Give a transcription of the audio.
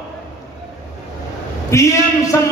PM.